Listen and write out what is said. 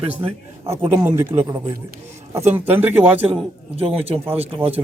ఆ కుటుంబం దిక్కు లేకుండా పోయింది. అతని తండ్రికి వాచర్ ఉద్యోగం ఇచ్చాం, ఫారెస్ట్ వాచర్.